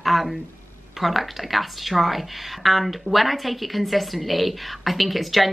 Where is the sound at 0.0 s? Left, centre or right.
Centre.